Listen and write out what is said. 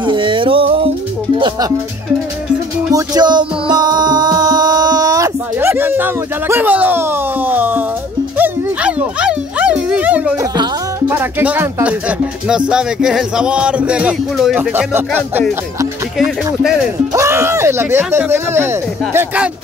Quiero mucho más. Ya la cantamos, ya la cantamos. Ridículo, ridículo, dicen. ¿Para qué canta? Dicen. No sabe qué es el sabor de ridículo, dicen, que no cante, dicen. ¿Y qué dicen ustedes? ¡Ay, el ambiente se vive! ¡Que cante!